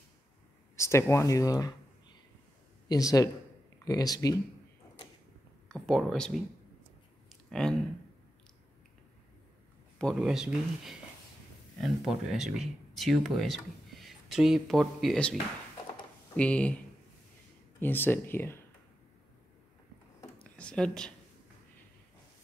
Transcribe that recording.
Step 1, you insert USB, a port USB, and port USB, and port USB, two USB, 3 port USB. We insert here. Insert.